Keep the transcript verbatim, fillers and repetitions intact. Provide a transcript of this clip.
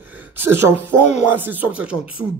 Section four one six subsection two.